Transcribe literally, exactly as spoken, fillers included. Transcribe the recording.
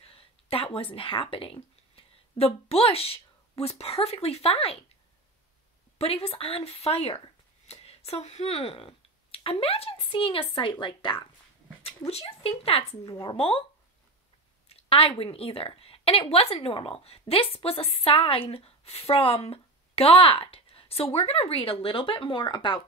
That wasn't happening. The bush was perfectly fine, but it was on fire. So, hmm, imagine seeing a sight like that. Would you think that's normal? I wouldn't either. And it wasn't normal. This was a sign from God. So we're gonna read a little bit more about